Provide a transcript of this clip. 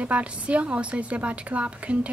About Sion also is about club.